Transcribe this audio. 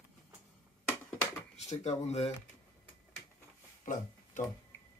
Stick that one there. Blam, done.